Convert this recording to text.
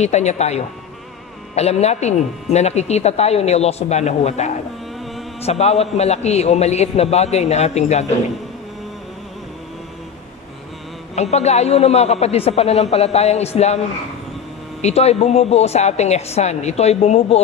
Nakikita niya tayo. Alam natin na nakikita tayo ni Allah Subhanahu wa Ta'ala sa bawat malaki o maliit na bagay na ating gagawin. Ang pag-aayuno, mga kapatid sa pananampalatayang Islam, ito ay bumubuo sa ating ihsan. Ito ay bumubuo